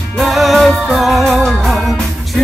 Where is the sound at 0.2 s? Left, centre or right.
Centre.